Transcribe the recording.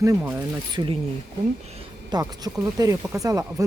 Немає на цю лінійку. Так, чоколатерію показала.